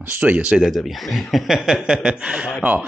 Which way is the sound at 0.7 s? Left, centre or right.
Centre.